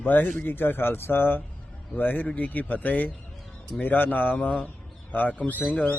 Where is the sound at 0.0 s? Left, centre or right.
Left.